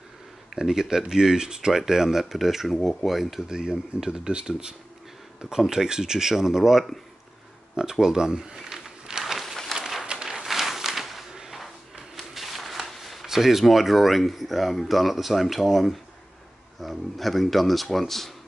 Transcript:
And you get that view straight down that pedestrian walkway into the distance. The context is just shown on the right. That's well done. So here's my drawing done at the same time, having done this once.